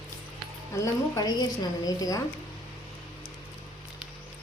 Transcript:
అల్లము కడిగేసినాను నీట్గా.